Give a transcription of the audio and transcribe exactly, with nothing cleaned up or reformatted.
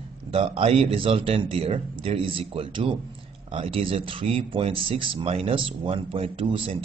The I resultant there, there is equal to, uh, it is a three point six minus one point two centimeter.